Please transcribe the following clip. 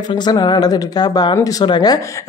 Function நல்லா நடந்துட்டு இருக்கா. அப்போ ஆனந்தி சொல்கிறாங்க,